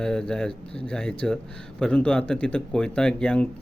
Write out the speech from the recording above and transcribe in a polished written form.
जायचं, परंतु आता तिथं कोयता गँग.